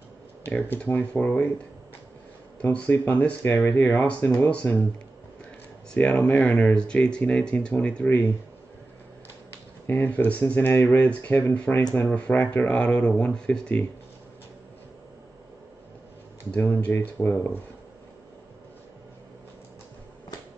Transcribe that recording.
Erica 2408. Don't sleep on this guy right here. Austin Wilson, Seattle Mariners, JT 1923. And for the Cincinnati Reds, Kevin Franklin, refractor auto to 150. Dylan J12.